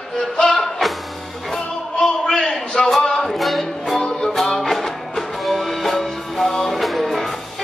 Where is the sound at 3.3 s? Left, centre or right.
Centre.